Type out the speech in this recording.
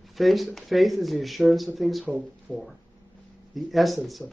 Faith is the assurance of things hoped for, the essence of